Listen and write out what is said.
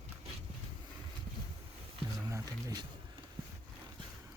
Tignan lang natin, guys.